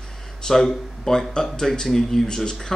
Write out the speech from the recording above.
So by updating a user's